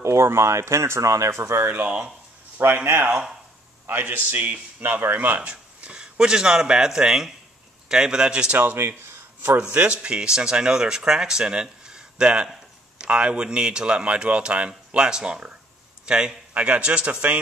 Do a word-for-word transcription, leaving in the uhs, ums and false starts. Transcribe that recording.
Or my penetrant on there for very long. Right now, I just see not very much, which is not a bad thing, okay? But that just tells me for this piece, since I know there's cracks in it, that I would need to let my dwell time last longer, okay? I got just a faint